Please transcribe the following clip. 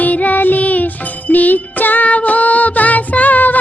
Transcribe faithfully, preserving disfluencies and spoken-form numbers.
ಇರಲಿ ನಿಚ್ಚವೋ ಬಸವ.